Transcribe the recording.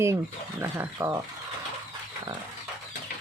งนะคะก็